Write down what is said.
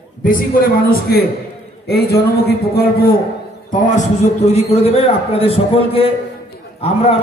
বেশি করে মানুষকে এই জনমুখী প্রকল্প পাওয়ার সুযোগ তৈরি করে দেবে। আপনাদের সকলকে আমরা।